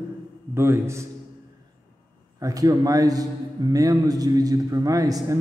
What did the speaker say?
2. Aqui, ó, mais, menos dividido por mais é